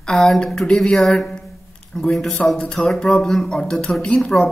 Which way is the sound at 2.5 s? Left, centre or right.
Centre.